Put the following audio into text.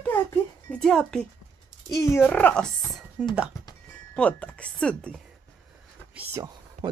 Апи, где Апи? И раз, да. Вот так, сюда. Все.